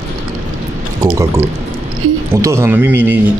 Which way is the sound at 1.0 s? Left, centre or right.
Centre.